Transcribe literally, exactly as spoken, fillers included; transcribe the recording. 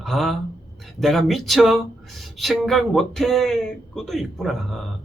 아, 내가 미처 생각 못해 것도 있구나.